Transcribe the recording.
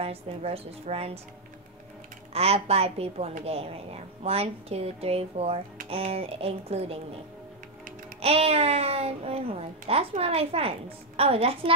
Friends than versus friends. I have 5 people in the game right now. 1, 2, 3, 4, and including me. And wait, hold on. That's one of my friends. Oh, that's not.